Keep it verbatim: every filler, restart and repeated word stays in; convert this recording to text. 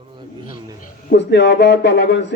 Muslimabad Balaganj.